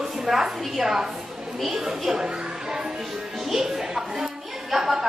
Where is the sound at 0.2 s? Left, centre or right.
Centre.